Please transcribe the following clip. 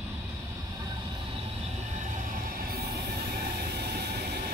(no speech)